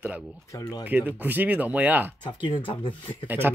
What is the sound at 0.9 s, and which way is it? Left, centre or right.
Speech, right.